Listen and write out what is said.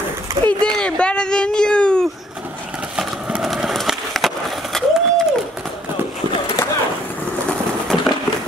He did it better than you.